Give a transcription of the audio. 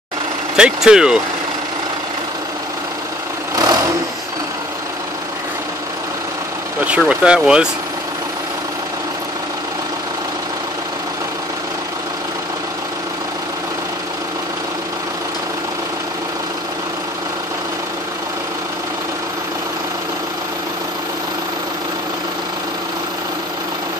Take two. Not sure what that was.